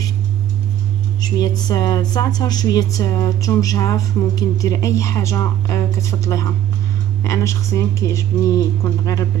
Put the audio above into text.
شوية زعتر، شوية توم جاف، ممكن ديري اي حاجة كتفضليها. أنا شخصيا كيعجبني يكون غير.